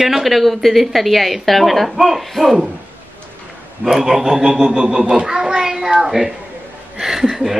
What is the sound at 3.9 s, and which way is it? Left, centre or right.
A man's voice, centre.